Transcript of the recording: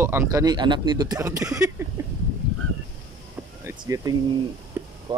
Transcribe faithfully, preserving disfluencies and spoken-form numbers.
Ang kani anak ni Duterte. It's getting.